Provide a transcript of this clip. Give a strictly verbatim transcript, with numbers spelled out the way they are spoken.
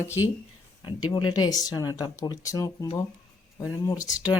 നോക്കി, അടിപൊളി ടേസ്റ്റാണ് കേട്ടോ. പൊളിച്ച് നോക്കുമ്പോൾ ഒരു മുറിച്ചിട്ട്.